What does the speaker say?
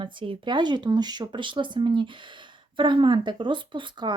Цієї пряжі, тому що прийшлося мені фрагментик розпускати.